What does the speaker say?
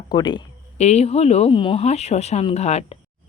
করে। এই হলো মহা শ্মশান ঘাট।